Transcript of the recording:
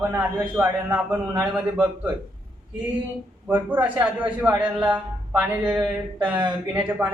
आपण आदिवासी वाड्यांना आपण उन्हाळ्यामध्ये बघतोय की भरपूर अशा आदिवासी वाड्यांना पाणी, पिण्याच्या पाण्या.